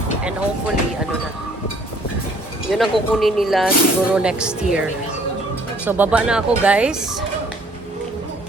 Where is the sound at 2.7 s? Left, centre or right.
Centre.